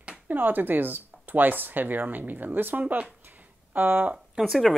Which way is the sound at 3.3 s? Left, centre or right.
Right.